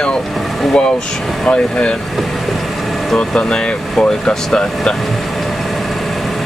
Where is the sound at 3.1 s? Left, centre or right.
Centre.